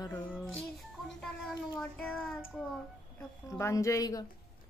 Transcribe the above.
తీసుకుంటాను అంటే. బంద్ చేయి ఇక.